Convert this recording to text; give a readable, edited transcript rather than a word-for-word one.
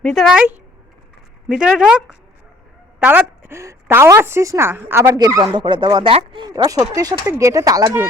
ভিতরে আয়, ভিতরে ঢোক। তারা তাও আসছিস না, আবার গেট বন্ধ করে দেবো। দেখ এবার সত্যি সত্যি গেটে তালা দিয়ে।